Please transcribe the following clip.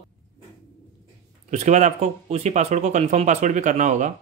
उसके बाद आपको उसी पासवर्ड को कंफर्म पासवर्ड भी करना होगा।